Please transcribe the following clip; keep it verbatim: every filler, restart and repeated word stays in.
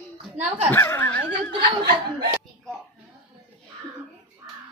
నవ్వక. ఇది ఉత్తినే ఊపేస్తుంది.